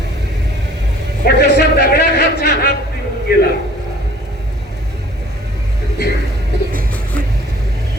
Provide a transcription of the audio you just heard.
पण जसा दगडाखालचा हात निघून गेला.